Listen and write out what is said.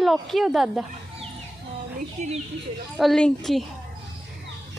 Lucky ଆଉ ଦାଦା ଓ ଲିଙ୍କି।